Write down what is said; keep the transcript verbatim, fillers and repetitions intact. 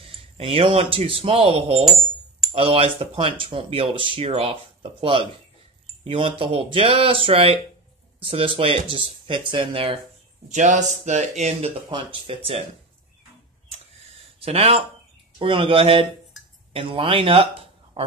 And you don't want too small of a hole, otherwise the punch won't be able to shear off the plug. You want the hole just right, so this way it just fits in there. Just the end of the punch fits in. So now we're gonna go ahead and line up our